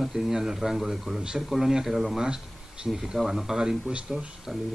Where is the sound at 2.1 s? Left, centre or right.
Centre.